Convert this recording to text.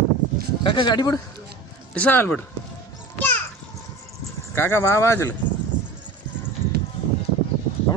காக்கா அடிபடு டிசால் போடு. காக்கா வா வா சொல்லு.